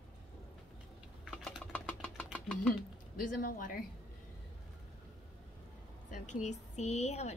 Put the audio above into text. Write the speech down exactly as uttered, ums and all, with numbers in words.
Losing my water. So can you see how much